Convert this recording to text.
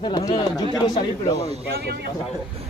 No, yo quiero salir, pero.